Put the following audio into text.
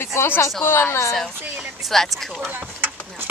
Picó un zancudo en la So that's cool.